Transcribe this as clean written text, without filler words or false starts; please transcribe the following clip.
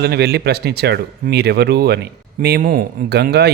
వెళ్ళి ప్రశ్నించాడు, మీరెవరు అని. మేము గంగా.